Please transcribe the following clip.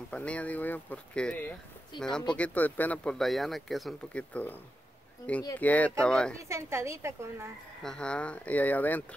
Compañía, digo yo, porque me da un poquito de pena por Dayana, que es un poquito inquieta, va. Aquí sentadita con la... Ajá, y allá adentro.